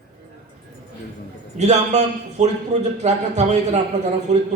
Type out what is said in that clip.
যদি আমরা ফরিদপুরের যে ট্রাকটা থামাই, তাহলে আপনারা যারা ফরিদপুর।